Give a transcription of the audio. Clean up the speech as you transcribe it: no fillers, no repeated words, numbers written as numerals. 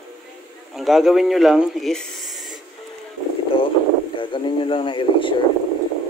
Ang gagawin nyo lang is ito, gaganin nyo lang ng eraser.